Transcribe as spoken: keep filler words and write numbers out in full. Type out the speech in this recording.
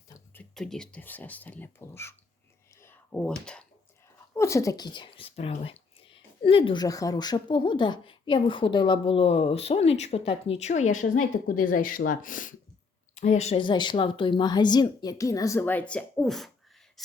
Там, т- тоді те все остальне положу. От. Оце такі справи. Не дуже хороша погода. Я виходила, було сонечко, так нічого. Я ще, знаєте, куди зайшла? Я ще зайшла в той магазин, який називається УФ.